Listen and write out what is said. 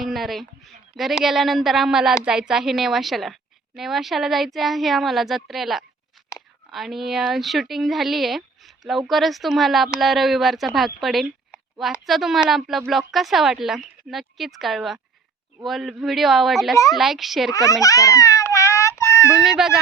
निघणार आहे. घरी गेल्यानंतर आम्हाला जायचं आहे नेवाशाला. नेवाशाला जायचे आहे आम्हाला जत्रेला. आणि शूटिंग झाली आहे. लवकरच तुम्हाला आपला रविवारचा भाग पडेल. आजचा तुम्हाला आपला ब्लॉग कसा वाटला नक्कीच कळवा व व्हिडिओ आवडल्यास like, share, comment करा. भूमी बघा.